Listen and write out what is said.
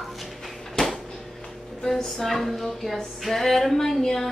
Estoy pensando qué hacer mañana.